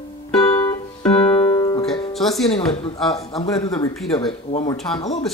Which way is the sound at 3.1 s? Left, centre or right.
Centre.